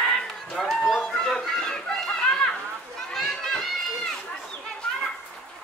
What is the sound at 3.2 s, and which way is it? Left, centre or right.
Children playing, centre.